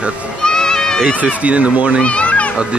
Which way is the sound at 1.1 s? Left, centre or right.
Right.